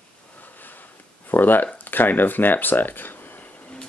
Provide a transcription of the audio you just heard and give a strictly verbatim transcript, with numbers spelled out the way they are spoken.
for that kind of knapsack.